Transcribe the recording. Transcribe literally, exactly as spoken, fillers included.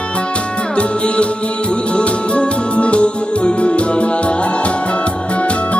둥지둥지 두둥 불러라.